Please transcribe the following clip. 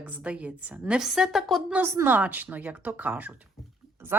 Здається. Не все так однозначно, як то кажуть.